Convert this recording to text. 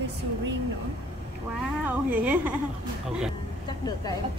Sầu riêng nữa. Wow, vậy á. Ok. Chắc được rồi em.